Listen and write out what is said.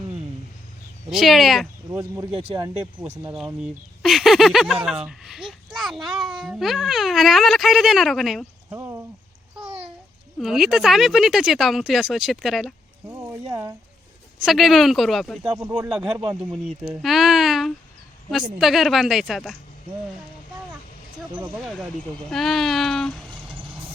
शेळ्या. रोज मुर्ग्याचे अंडे पोसणार आहोत आम्ही, विकणार आहोत. हा, आणि आम्हाला खायला देणार हो का नाही? हो. मग इथंच आम्ही पण इथंच येत आहो मग तुझ्यासोबत शेत करायला. हो, या. सगळे मिळून करू आपण. इथं आपण रोडला घर बांधू म्हणे इथं. हा, मस्त घर बांधायचं आता. हा. बघा बघा गाडी तो. हा.